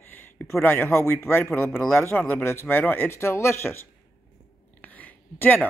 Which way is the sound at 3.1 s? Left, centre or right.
Left.